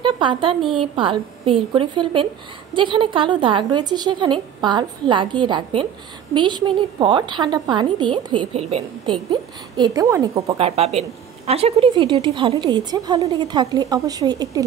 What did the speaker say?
একটা পাতা নিয়ে পাল্প বের করে ফেলবেন, যেখানে কালো দাগ রয়েছে সেখানে পাল্প লাগিয়ে রাখবেন। 20 মিনিট পর ঠান্ডা পানি দিয়ে ধুয়ে ফেলবেন, দেখবেন এতেও অনেক উপকার পাবেন। আশা করি ভিডিওটি ভালো লেগেছে। ভালো লেগে থাকলে অবশ্যই একটি